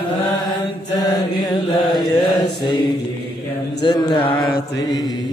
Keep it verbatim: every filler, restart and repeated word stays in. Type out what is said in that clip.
ما أنت إلا يا سيدي كنز العطية.